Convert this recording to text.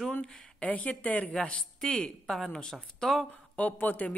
Έχετε εργαστεί πάνω σε αυτό, οπότε.